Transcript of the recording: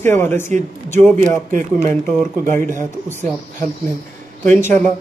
के हवाले से जो भी आपके कोई मेंटोर, कोई गाइड है, तो उससे आप हेल्प लें। तो इंशाल्लाह।